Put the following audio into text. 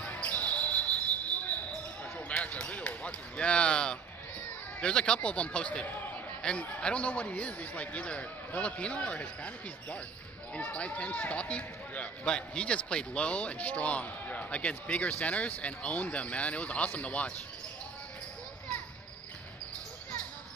I show Max that video watching. Yeah. There's a couple of them posted. And I don't know what he is. He's like either Filipino or Hispanic. He's dark. And he's 5'10", stocky. Yeah. But he just played low and strong against bigger centers and owned them, man. It was awesome to watch.